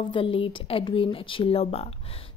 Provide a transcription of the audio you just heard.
Of the late Edwin Chiloba.